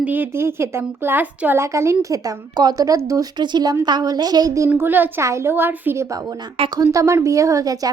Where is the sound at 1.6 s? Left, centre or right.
Right.